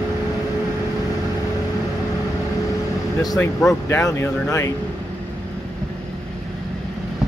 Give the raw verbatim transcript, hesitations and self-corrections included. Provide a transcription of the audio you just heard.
This thing broke down the other night.